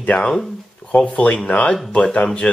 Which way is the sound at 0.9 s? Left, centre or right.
Left.